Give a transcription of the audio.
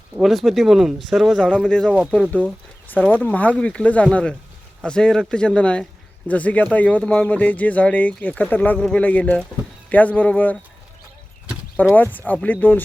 वनस्पती म्हणून सर्व झाडामध्ये याचा वापर होतो. सर्वात महाग विकलं जाणारं असं हे रक्तचंदन आहे. जसं की आता यवतमाळमध्ये जे झाड एक 71 लाख रुपयाला गेलं, त्याचबरोबर परवाच आपली 200.